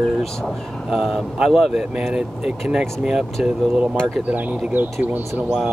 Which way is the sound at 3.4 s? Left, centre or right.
Centre.